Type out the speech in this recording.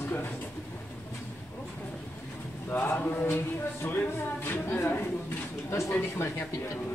Da stell dich mal her, bitte.